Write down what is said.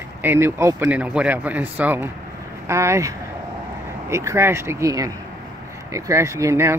A new opening or whatever. And so it crashed again. It crashed again. Now.